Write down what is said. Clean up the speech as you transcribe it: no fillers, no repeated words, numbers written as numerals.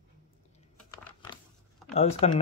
अब इसका।